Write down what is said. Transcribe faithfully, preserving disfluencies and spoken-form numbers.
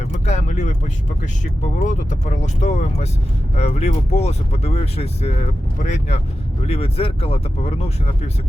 Вмикаємо лівий пощ- показчик повороту та перелаштовуємось е, в ліву полосу, подивившись е, попередньо в ліве дзеркало та повернувши на пів секунди.